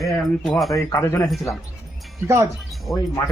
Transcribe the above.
আমি পোহা তাই কাজের জন্য এসেছিলাম। কি কাজ? ওই মাঠে।